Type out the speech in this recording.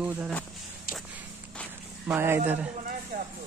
उधर है, माया इधर है।